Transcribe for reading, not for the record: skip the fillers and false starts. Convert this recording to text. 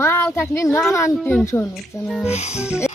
মাল থাকলে নানান টেনশন হচ্ছে না।